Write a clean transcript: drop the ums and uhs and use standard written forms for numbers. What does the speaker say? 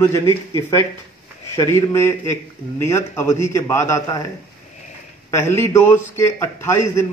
Immunogenic effect शरीर में एक नियत अवधि के बाद आता है। पहली डोज के 28 दिन।